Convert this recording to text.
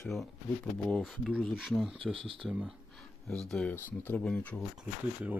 Я випробував, дуже зручна ця система СДС. Не треба нічого крутити.